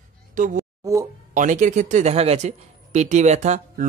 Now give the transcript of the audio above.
তবুও অনেকের ক্ষেত্রে দেখা গেছে পেটে ব্যথা।